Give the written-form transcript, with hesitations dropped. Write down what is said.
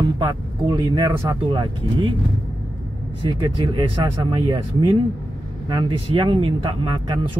Tempat kuliner satu lagi, si kecil Esa sama Yasmin nanti siang minta makan.